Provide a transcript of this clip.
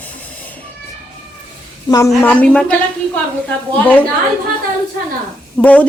মামিমাকে কি করবো তা বল। ডাল ভাত আলু ছানা। বৌদি।